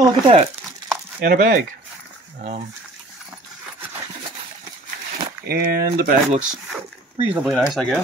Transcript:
Look at that. And a bag. And the bag looks reasonably nice, I guess.